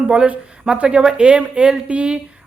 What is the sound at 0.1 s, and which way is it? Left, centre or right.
Speech, right.